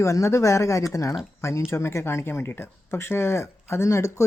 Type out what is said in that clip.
വന്നത് വേറെ കാര്യത്തിനാണ്, പനിയും ചുമയൊക്കെ കാണിക്കാൻ വേണ്ടിയിട്ട്. പക്ഷേ അതിനടുക്ക്.